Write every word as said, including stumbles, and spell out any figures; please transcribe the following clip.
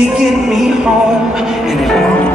Taking me home, and it won't.